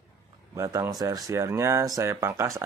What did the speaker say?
Batang tersiernya saya pangkas